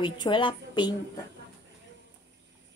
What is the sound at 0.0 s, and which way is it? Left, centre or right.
A woman's voice, centre.